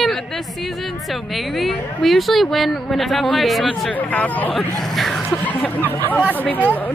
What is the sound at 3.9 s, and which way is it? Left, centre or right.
Speech, left.